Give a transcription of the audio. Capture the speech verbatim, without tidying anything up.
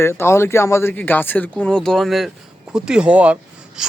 তাহলে কি আমাদের কি গাছের কোনো ধরনের ক্ষতি হওয়ার?